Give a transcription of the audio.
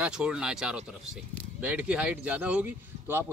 छोड़ना है चारों तरफ से। बेड की हाइट ज़्यादा होगी तो आप।